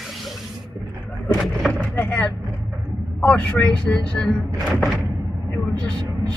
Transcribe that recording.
They had horse races, and it was just